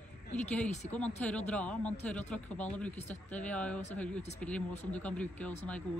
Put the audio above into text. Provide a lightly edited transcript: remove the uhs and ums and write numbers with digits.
Like høy risiko. Man tør å dra av, man tør å tråkke på ball og bruke støtte. Vi har jo selvfølgelig utespillere i mål som du kan bruke og som er gode.